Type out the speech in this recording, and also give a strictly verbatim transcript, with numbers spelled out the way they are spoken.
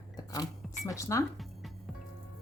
Така смачна.